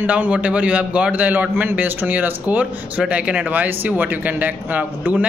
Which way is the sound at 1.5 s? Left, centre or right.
Right.